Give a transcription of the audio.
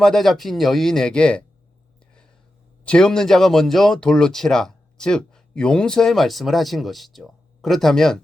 잡힌 여인에게 죄 없는 자가 먼저 돌로 치라, 즉 용서의 말씀을 하신 것이죠. 그렇다면